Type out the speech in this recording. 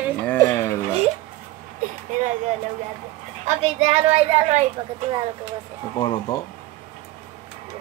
Mierda. Mira que lo voy a hacer. Papi, déjalo ahí para que tú veas lo que voy a hacer. Yo cojo los dos.